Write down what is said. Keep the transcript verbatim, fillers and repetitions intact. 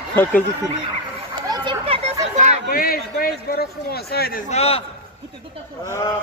A căzut firul. Hai, băieți, băieți, vă rog frumos, haideți, da?